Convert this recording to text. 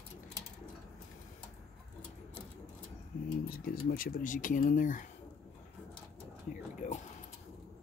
And just get as much of it as you can in there. There we go.